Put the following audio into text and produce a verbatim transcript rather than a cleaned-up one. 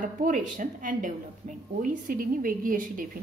Cooperation and Development. O E C डीनी वेगळी अशी definition.